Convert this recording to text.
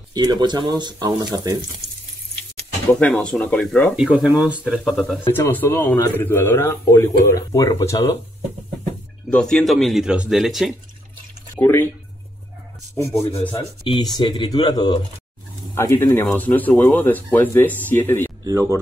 Y lo pochamos a una sartén. Cocemos una coliflor y cocemos 3 patatas. Echamos todo a una trituradora o licuadora. Puerro pochado, 200 mililitros de leche, curry, un poquito de sal y se tritura todo. Aquí tendríamos nuestro huevo después de 7 días. Lo cortamos.